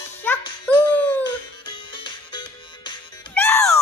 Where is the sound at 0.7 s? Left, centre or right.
Centre.